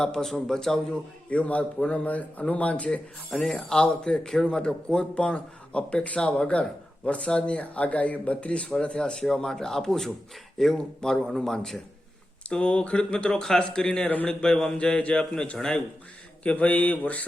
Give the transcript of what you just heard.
પશુને બચાવજો એવું મારું પૂર્ણ અનુમાન છે. અને આ વખતે ખેડૂત માટે કોઈ પણ અપેક્ષા વગર વરસાદની આગાહી 32 વર્ષથી આ સેવા માટે આપું છું એવું મારું અનુમાન છે. તો ખેડૂત મિત્રો, ખાસ કરીને રમણીકભાઈ વામજાએ જે આપને જણાવ્યું કે ભાઈ વરસાદ.